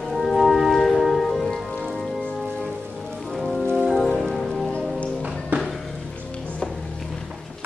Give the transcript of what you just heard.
(no speech)